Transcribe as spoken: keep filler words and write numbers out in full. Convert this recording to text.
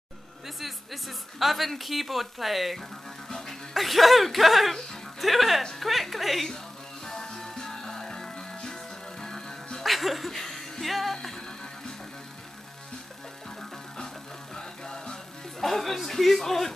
This is this is oven keyboard playing. Go, go, do it quickly. Yeah. It's oven keyboard.